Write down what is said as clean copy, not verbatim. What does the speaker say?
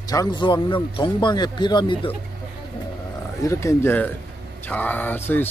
장수왕릉 동방의 피라미드, 이렇게 이제 잘 써.